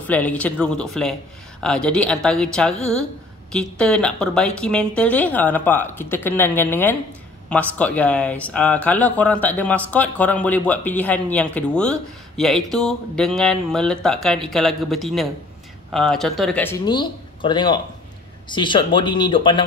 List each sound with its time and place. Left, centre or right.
0.0 s speech: centre